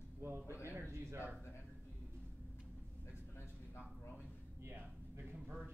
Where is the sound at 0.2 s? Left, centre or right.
Right.